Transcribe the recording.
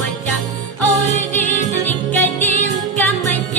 Ой, динка, динка.